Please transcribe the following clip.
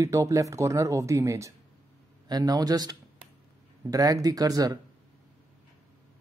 Top left corner of the image, and now just drag the cursor.